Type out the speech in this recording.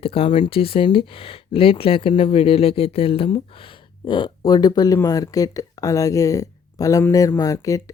Comment చేసేయండి. Late లేకుండా వీడియోలోకి అయితే వెళ్దాము. వడ్డిపల్లి మార్కెట్ అలాగే పలమనేర్ మార్కెట్.